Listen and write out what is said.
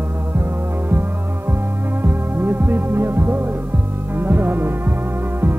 Не сыпь мне соль на рану.